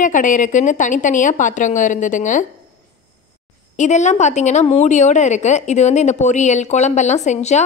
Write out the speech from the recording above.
கடையிறதுக்குன்னு தனித்தனியாக பாத்திரங்க இருந்ததுங்க. இதெல்லாம் பார்த்தீங்கன்னா மூடியோடு இருக்குது. இது வந்து இந்த பொரியல் குழம்பெல்லாம் செஞ்சால்.